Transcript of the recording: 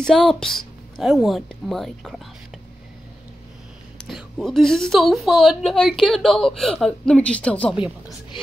Apps. I want Minecraft. Well, this is so fun. I cannot. Let me just tell Zombie about this.